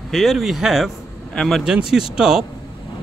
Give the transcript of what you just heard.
Here we have emergency stop.